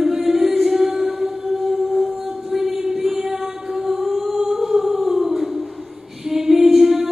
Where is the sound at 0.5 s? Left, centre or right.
Centre.